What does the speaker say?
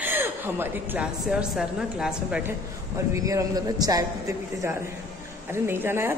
हमारी क्लास से, और सर ना क्लास में बैठे और विनी और हम दोनों चाय पीते पीते जा रहे हैं। अरे नहीं जाना यार।